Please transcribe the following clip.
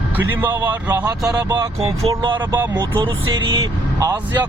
Klima var, rahat araba, konforlu araba, motoru seri, az.